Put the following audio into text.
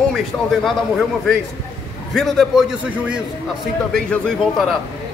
Homem está ordenado a morrer uma vez. Vindo depois disso o juízo, assim também Jesus voltará.